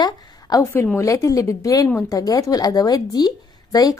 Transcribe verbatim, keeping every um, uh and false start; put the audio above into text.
أو في المولات اللي بتبيع المنتجات والأدوات دي زي.